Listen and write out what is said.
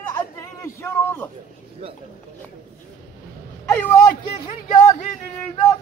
عديل الشرور. أيوه كيف الجاسين.